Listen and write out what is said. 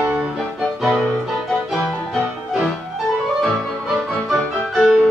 (no speech)